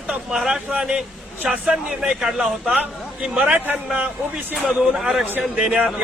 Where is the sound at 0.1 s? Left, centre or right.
Centre.